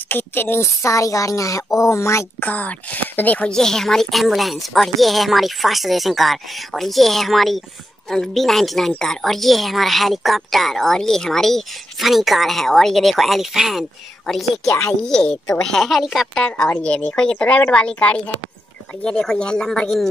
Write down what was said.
कितनी सारी गाड़ियां हैं, ओ my God. तो देखो ये है हमारी एम्बुलेंस और ये है हमारी fast racing car और ये है हमारी B99 car और ये है हमारा हेलीकॉप्टर और ये हमारी फनी कार है। और ये देखो एलिफेंट और ये क्या है, ये तो है हेलीकॉप्टर। और ये देखो ये तो रैबिट वाली गाड़ी है। और ये देखो ये है लैम्बोर्गिनी।